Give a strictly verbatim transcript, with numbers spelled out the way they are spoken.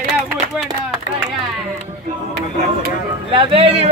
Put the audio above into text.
Ya, muy buena batalla. La Deli.